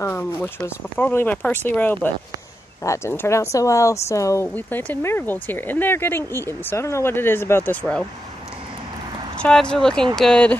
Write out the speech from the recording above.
which was formerly my parsley row, but that didn't turn out so well. So we planted marigolds here, and they're getting eaten. So I don't know what it is about this row. Chives are looking good.